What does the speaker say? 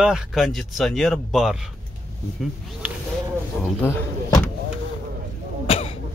Кондиционер бар. Болду.